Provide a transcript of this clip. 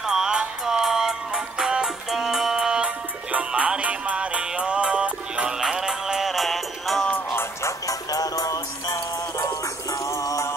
Anggonmu gendeng yo mari-mari yo, yo leren-leren no, ojo diterus-terusno.